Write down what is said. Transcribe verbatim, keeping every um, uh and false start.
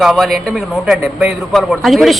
కావాలి అంటే మీకు నూట డెబ్బై ఐదు రూపాయలు పడుతుంది. అది కూడా.